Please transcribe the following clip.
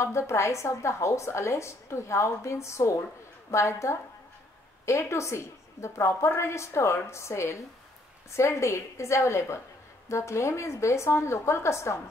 Of the price of the house alleged to have been sold by the A to C. The proper registered sale deed is available. The claim is based on local custom.